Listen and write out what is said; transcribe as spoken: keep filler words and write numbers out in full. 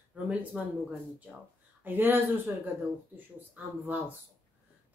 რომელიც მან მოგანიჭაო. აი ვერასდროს ვერ გადაუხდი შულს ამ ვალსო.